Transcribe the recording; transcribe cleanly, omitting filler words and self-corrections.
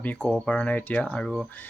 আমি ক'ব পৰা নাই এতিয়া। আৰু।